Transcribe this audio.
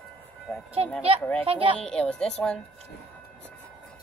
If I can remember correctly, it was this one.